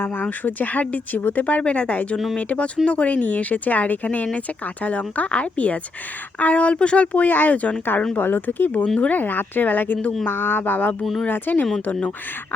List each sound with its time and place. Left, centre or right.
0.0 s speech: left
8.1 s speech: left
9.0 s speech: left
9.2 s speech: left
10.2 s speech: left